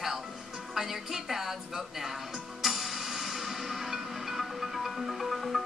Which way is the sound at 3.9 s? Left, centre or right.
Centre.